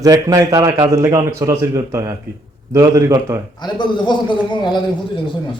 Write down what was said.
Jack নাই তারা কাজের লেগে অনেক ছোটাছুটি করতে হয় আর কি, দৌড়াদৌড়ি করতে হয়। আরেকবার যদি পছন্দ করবো আলাদা 25 6 মাস।